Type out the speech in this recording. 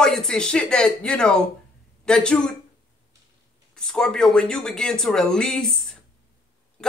Loyalty, shit that, you know, that you, Scorpio, when you begin to release,